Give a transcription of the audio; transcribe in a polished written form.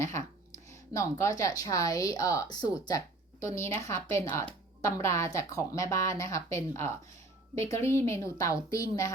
นะคะ หน่องก็จะใช้สูตรจากตัวนี้นะคะ เป็น ตำราจากของแม่บ้านนะคะ เป็น เบเกอรี่เมนูเตาติ้งนะคะ